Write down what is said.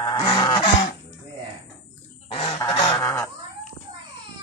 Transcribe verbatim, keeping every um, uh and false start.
(no speech)